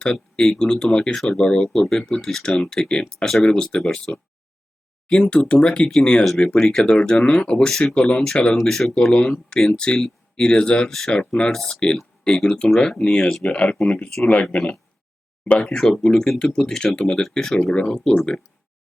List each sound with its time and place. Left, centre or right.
0.0 s speech: centre
5.3 s speech: centre
7.9 s speech: centre
8.6 s speech: centre
15.6 s speech: centre